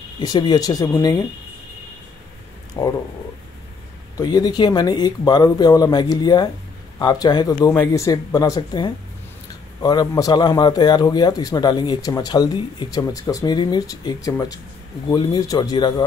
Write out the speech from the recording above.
इसे भी अच्छे से भुनेंगे। और तो ये देखिए, मैंने एक 12 रुपये वाला मैगी लिया है, आप चाहें तो 2 मैगी से बना सकते हैं। और अब मसाला हमारा तैयार हो गया, तो इसमें डालेंगे 1 चम्मच हल्दी, 1 चम्मच कश्मीरी मिर्च, 1 चम्मच गोल मिर्च और जीरा का।